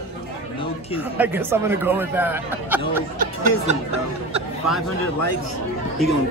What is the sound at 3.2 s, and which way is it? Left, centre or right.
Speech, right.